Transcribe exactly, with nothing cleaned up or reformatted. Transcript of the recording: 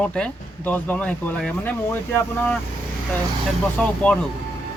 দহবাৰমান হেৰি কৰিব লাগে। মানে মোৰ এতিয়া আপোনাৰ এক বছৰ ওপৰত হৈ গ'ল।